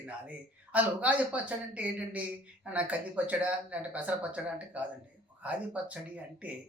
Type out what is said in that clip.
తినాలి. అసలు ఉగాది పచ్చడి అంటే ఏంటండి? నా కంది పచ్చడా లేదంటే పెసర పచ్చడి అంటే కాదండి. ఉగాది పచ్చడి అంటే